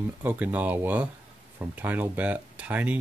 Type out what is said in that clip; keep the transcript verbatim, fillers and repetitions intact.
Okinawa from Tiny, Ba- Tiny.